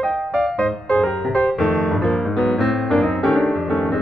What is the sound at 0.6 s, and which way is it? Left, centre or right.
Music, left.